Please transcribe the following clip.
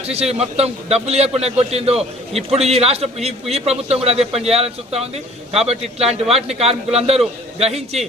మొత్తం డబ్బులు ఇవ్వకుండా ఎగ్గొట్టిందో ఇప్పుడు ఈ ప్రభుత్వం కూడా అదే పని చేయాలని చూస్తా ఉంది. కాబట్టి ఇట్లాంటి వాటిని కార్మికులందరూ గ్రహించి.